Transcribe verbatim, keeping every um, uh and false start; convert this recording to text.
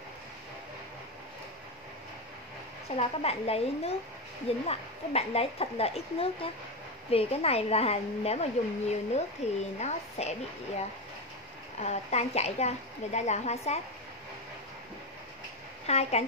Sau đó các bạn lấy nước dính lại, các bạn lấy thật là ít nước nhé, vì cái này là nếu mà dùng nhiều nước thì nó sẽ bị uh, tan chảy ra. Vì đây là hoa sáp. Hai cánh.